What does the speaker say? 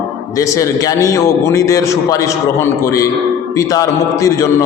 দেশের জ্ঞানী ও গুণীদের সুপারিশ গ্রহণ করে পিতার মুক্তির জন্য।